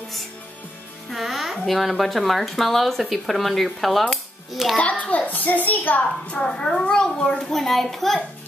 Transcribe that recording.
Huh? You want a bunch of marshmallows if you put them under your pillow? Yeah. That's what Sissy got for her reward when I put